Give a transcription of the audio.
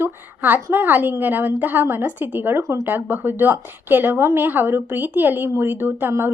ಆತ್ಮ ಆಲಿಂಗನವಂತಹ ಮನಸ್ಥಿತಿಗಳು ಉಂಟಾಗಬಹುದು. ಕೆಲವೊಮ್ಮೆ ಅವರು ಪ್ರೀತಿಯಲ್ಲಿ ಮುರಿದು ತಮ್ಮ.